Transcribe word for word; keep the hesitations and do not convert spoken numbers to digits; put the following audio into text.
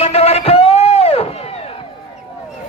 వరకు.